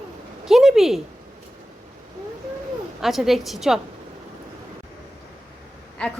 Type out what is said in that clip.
কি নিবি? আচ্ছা দেখছি, চল। এখন।